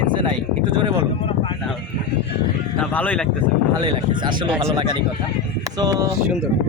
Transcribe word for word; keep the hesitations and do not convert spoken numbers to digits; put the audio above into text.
নাই, একটু জোরে বলো। না না, ভালোই লাগতেছে, ভালোই লাগতেছে, আসলে ভালো লাগারই কথা। সো সুন্দর।